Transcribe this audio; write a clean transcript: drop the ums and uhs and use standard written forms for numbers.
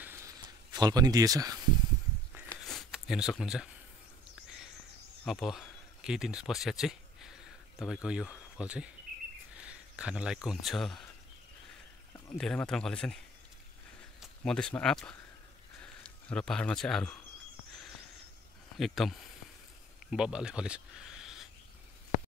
फल पनि दिएछ, हेर्न सक्नुहुन्छ। अब केही दिन पश्चात चाहिँ तपाईँको यो फल चाहिँ खान लायकको हुन्छ। धेरै मात्रामा फलेछ नि। मधेसमा आँप र पहाडमा चाहिँ आरू एकदम बब्बाले फलेछ।